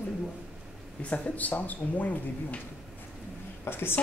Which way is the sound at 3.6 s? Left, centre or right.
Left.